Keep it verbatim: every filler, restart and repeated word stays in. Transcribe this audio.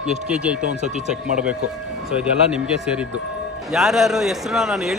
ಎಷ್ಟು K G ಆಯಿತು ಒಂದ್ಸತಿ ಚೆಕ್ ಮಾಡಬೇಕು. ಸೊ ಇದೆಲ್ಲ ನಿಮಗೆ ಸೇರಿದ್ದು. ಯಾರ್ಯಾರು ಹೆಸರನ್ನ ನಾನು ಹೇಳಿ.